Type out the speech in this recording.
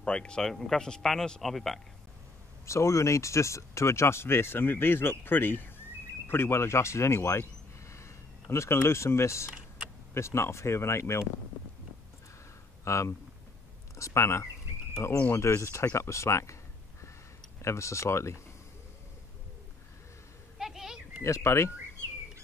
Brake. So I'm grab some spanners, I'll be back. So all you need to just to adjust this, and these look pretty well adjusted anyway. I'm just going to loosen this nut off here with an 8mm spanner, and all I want to do is just take up the slack ever so slightly. Daddy? Yes, buddy.